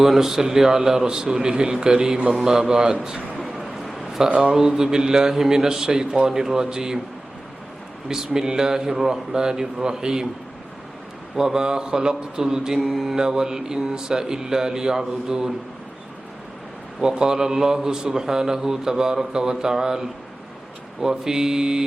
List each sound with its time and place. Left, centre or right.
0.0 s mantra: centre
3.4 s a sound: centre
4.2 s mantra: centre
8.0 s mantra: centre
11.3 s mantra: centre
17.0 s mantra: centre